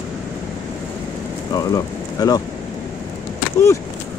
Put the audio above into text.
Oh, hello. Hello. Ooh.